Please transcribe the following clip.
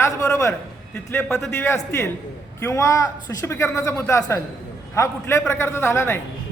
त्याचबरोबर तिथले पथदिवे असतील किंवा सुशोभीकरणाचा मुद्दा असेल, हा कुठल्याही प्रकारचा झाला नाही.